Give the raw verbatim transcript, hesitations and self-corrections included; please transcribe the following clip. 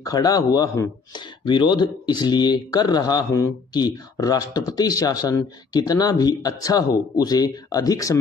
खड़ा हुआ हूं। विरोध इसलिए कर रहा हूं कि राष्ट्रपति शासन कितना भी अच्छा हो, उसे अधिक समय।